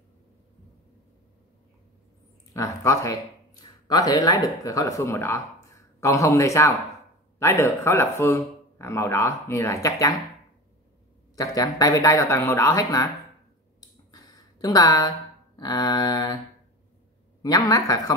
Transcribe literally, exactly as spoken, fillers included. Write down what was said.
À, có thể có thể lấy được khối lập phương màu đỏ. Còn Hùng thì sao? Lấy được khối lập phương màu đỏ như là chắc chắn, chắc chắn, tại vì đây là toàn màu đỏ hết mà. Chúng ta à, nhắm mắt hoặc không.